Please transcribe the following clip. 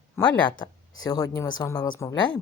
Малята, сьогодні ми з вами розмовляємо.